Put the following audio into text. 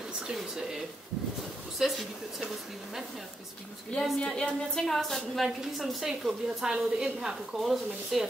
Beskrivelse af processen. Vi kan jo tage vores lille mand her, hvis vi nu skal Jamen, jeg tænker også, at man kan ligesom se på, vi har tegnet det ind her på kortet, så man kan se, at